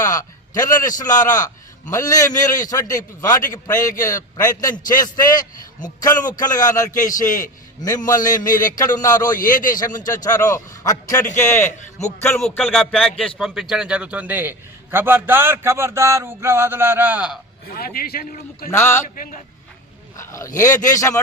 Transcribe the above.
టెర్రరిస్టులారా, మళ్ళీ మీరు ఇటువంటి వాటికి ప్రయత్నం చేస్తే ముక్కలు ముక్కలుగా నరికేసి మిమ్మల్ని మీరు ఎక్కడున్నారో, ఏ దేశం నుంచి వచ్చారో అక్కడికే ముక్కలు ముక్కలుగా ప్యాక్ చేసి పంపించడం జరుగుతుంది. ఖబర్దార్, ఖబర్దార్ ఉగ్రవాదులారా. నా ఏ దేశం.